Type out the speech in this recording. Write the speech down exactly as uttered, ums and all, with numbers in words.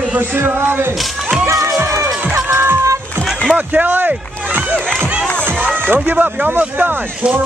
For Sue Harvey. Come on, Kelly. Don't give up. You're almost done.